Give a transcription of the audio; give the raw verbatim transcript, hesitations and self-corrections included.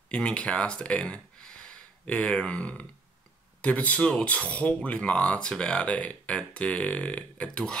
I min kæreste Anne. Øhm, det betyder utrolig meget til hverdag, at, øh, at du.